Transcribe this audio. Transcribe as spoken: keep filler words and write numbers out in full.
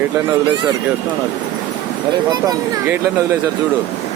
గేట్లన్నీ వదిలేశారు కృష్ణా నది. అరే, మొత్తం గేట్లన్నీ వదిలేశారు చూడు.